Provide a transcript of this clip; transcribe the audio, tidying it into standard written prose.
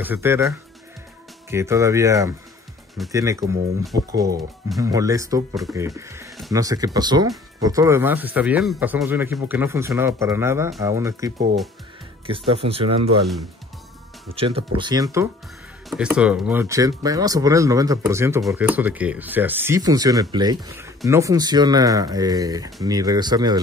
Casetera, que todavía me tiene como un poco molesto porque no sé qué pasó. Por todo lo demás está bien. Pasamos de un equipo que no funcionaba para nada a un equipo que está funcionando al 80%. Esto, 80, vamos a poner el 90% porque esto de que, o sea, sí funciona el Play, no funciona ni regresar ni adelantar.